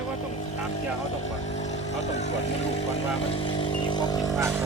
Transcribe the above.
ว่าต้องตามเชื่อเขาต้องตรวจมดลูกก่อนว่ามันมีความผิดพลาด